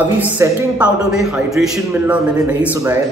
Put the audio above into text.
अभी setting powder में hydration मिलना मैंने नहीं सुना है।